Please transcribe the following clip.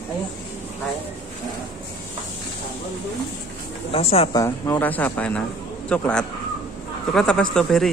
Ayo, ayo. Rasa apa? Mau rasa apa enak? Coklat. Coklat apa stroberi?